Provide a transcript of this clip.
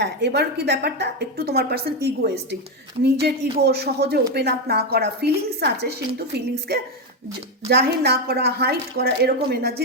এবার কি ব্যাপারটা, একটু তোমার পার্সন ইগোয়েস্টিক, নিজের ইগো সহজে ওপেন আপ না করা, ফিলিংস আছে কিন্তু ফিলিংসকে জাহির না করা, হাইড করা, এরকম এনার্জি।